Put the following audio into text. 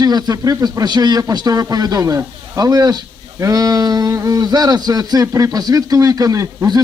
Цей припис, про що є поштове повідомлення. Але ж зараз цей припис відкликаний у зв'язку.